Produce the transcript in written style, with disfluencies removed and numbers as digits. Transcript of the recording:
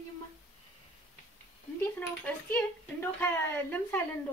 እንዴት ነው እስቲ እንደው ለምሳሌ እንደው።